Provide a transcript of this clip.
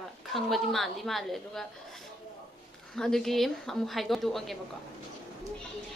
ꯈꯪꯕꯗꯤ ꯃꯥꯟꯗꯤ ꯃꯥꯜꯂꯦ, ꯑꯗꯨꯒ ꯑꯗꯨꯒꯤ ꯑꯃꯨꯛ ꯍꯥꯏꯗꯣꯛꯑꯒꯦꯕꯀꯣ꯫